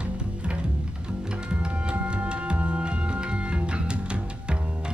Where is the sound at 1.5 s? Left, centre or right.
Right.